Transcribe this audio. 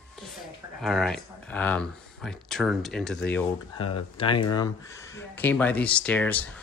All right. I turned into the old dining room, came by these stairs.